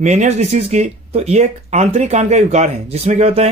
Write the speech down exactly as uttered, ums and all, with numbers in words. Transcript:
मेनियर्स disease की, तो ये एक आंतरिक कान का विकार है जिसमें क्या होता है?